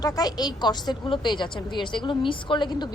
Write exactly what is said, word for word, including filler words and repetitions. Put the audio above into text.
টাকায় এই কটসেট গুলো পেয়ে যাচ্ছেন ভিউয়ার্স। এগুলো মিস করলে কিন্তু।